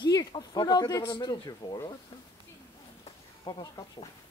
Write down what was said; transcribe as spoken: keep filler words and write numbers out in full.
Hier, of vooral dit Papa kent er wel een middeltje voor, hoor. Papa's kapsel.